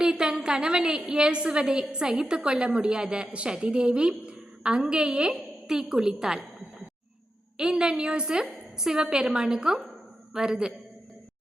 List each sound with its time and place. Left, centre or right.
0.0 s a woman's voice: centre
7.5 s a woman's voice: centre